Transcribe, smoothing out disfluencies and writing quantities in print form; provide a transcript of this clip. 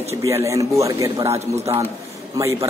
HBL in Bohar Gate Branch Multan. My.